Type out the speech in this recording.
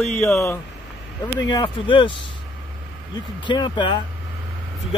Everything after this, you can camp at. If you